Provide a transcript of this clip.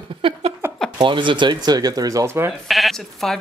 How long does it take to get the results back? It said 5